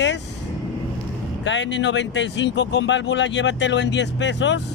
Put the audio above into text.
KN95 con válvula, llévatelo en 10 pesos.